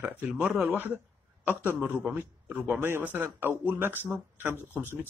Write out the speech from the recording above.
في المرة الواحدة أكتر من 400 مثلا، أو قول maximum 500.